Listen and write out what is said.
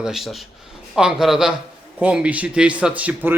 Arkadaşlar. Ankara'da kombi işi, tesisat işi, proje.